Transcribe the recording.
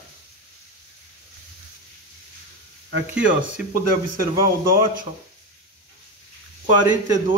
Aqui, ó, se puder observar o DOT, ó, 42.